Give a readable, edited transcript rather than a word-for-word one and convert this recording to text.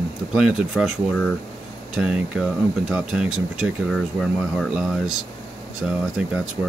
The planted freshwater tank, open top tanks in particular, is where my heart lies. So I think that's where